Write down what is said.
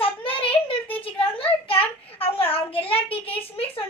Submarine நிறுத்தி வச்சுக்கிறாங்க. Camp அவங்க எல்லா டீட்டெயில்ஸுமே.